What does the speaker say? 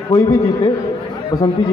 कोई भी जीते, बसंती।